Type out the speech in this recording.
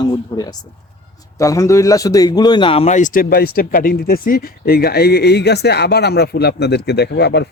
আঙ্গুর ধরে আছে। তো আলহামদুলিল্লাহ শুধু এগুলোই না, আমরা step by step cutting দিতেছি। এই গাছে আবার আমরা ফুল আপনাদেরকে দেখাবো, আবার।